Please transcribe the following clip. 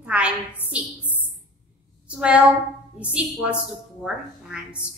times 6. 12 is equals to 4 times